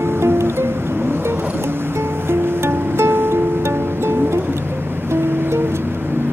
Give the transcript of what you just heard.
(no speech)